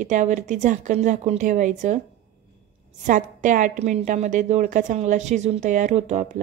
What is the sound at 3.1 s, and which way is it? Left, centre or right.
A woman's voice, right.